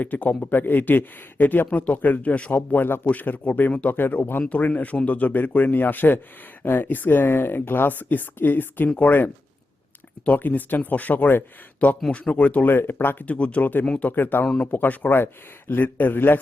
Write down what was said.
একটি combo pack. এটি আপনার ত্বকের সব ময়লা পরিষ্কার করবে এবং ত্বকের অভ্যন্তরীণ সৌন্দর্য বের করে নিয়ে আসে, গ্লাস স্কিন করে, ত্বক ইনস্ট্যান্ট ফর্সা করে, ত্বক মসৃণ করে তোলে, প্রাকৃতিক উজ্জ্বলতা এবং ত্বকের তারুণ্য প্রকাশ করায়, রিল্যাক্স।